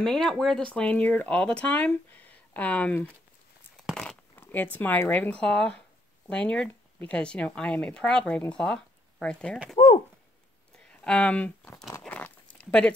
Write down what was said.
I may not wear this lanyard all the time. It's my Ravenclaw lanyard because, you know, I am a proud Ravenclaw right there. Woo! But it's